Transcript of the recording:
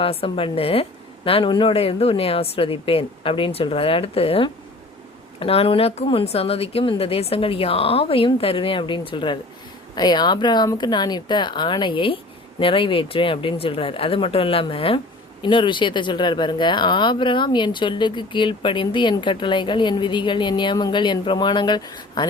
வாசம் பண்ணு, நான் உன்னோட இருந்து உன்னை ஆசீர்வதிப்பேன் அப்படின்னு சொல்றாரு. அடுத்து நான் உனக்கும் உன் சந்ததிக்கும் இந்த தேசங்கள் யாவையும் தருவேன் அப்படின்னு சொல்றாரு. ஆபிரகாமுக்கு நான் இட்ட ஆணையை நிறைவேற்றுவேன் அப்படின்னு சொல்றாரு. அது மட்டும் இல்லாம இன்னொரு விஷயத்த சொல்றாரு பாருங்க. ஆபிரகாம் என் சொல்லுக்கு கீழ்ப்படிந்து என் கட்டளைகள், என் விதிகள், என் நியமங்கள், என் பிரமாணங்கள்.